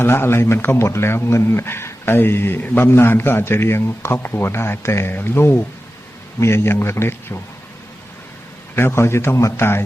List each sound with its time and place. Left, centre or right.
0.0 s a man's voice: left
8.7 s a man's voice: left